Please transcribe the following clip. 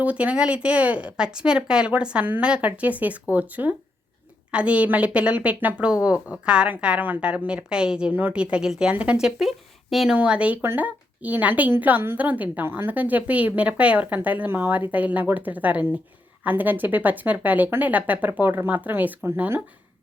తినగలిగితే పచ్చిమిరపకాయలు కూడా సన్నగా కట్ చేసి వేసుకోవచ్చు. అది మళ్ళీ పిల్లలు పెట్టినప్పుడు కారం కారం అంటారు మిరపకాయ నోటికి తగిలితే. అందుకని చెప్పి నేను అది వేయకుండా అంటే ఇంట్లో అందరం తింటాం, అందుకని చెప్పి మిరపకాయ ఎవరికైనా తగిలిన మా వారికి తగిలినా కూడా తిడతారండి. అందుకని చెప్పి పచ్చిమిరపకాయ లేకుండా ఇలా పెప్పర్ పౌడర్ మాత్రం వేసుకుంటున్నాను.